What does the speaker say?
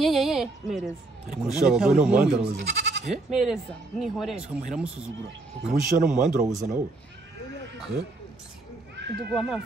Mereza. Umusha abagore no mu muhanda arawuzana. Mereza, mwihorere. Muhera musuzugura. Umusha no mu muhanda urawuzana wowe. Mudugu wa.